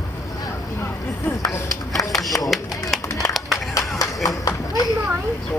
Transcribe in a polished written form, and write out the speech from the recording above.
That's for sure. Where's mine?